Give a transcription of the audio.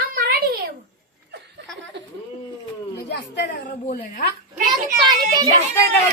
मराठी है वो. जास्त आहे बोलायला. पाणी. जास्त आहे.